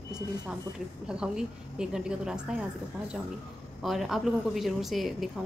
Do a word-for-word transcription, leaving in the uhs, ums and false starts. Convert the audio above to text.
किसी दिन शाम को ट्रिप लगाऊंगी, एक घंटे का तो रास्ता है यहाँ से, तो पहुँच जाऊँगी और आप लोगों को भी ज़रूर से दिखाऊँगी।